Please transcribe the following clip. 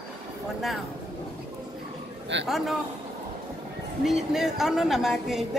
For now. Ɔno ne ɔno na maka yi.